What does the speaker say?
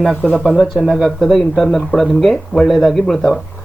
ಏನಾಗ್ತದಪ್ಪ ಅಂದ್ರೆ ಚೆನ್ನಾಗಿ ಆಗ್ತದೆ. ಇಂಟರ್ನಲ್ ಕೂಡ ನಿಮಗೆ ಒಳ್ಳೆಯದಾಗಿ ಬೀಳ್ತಾವೆ.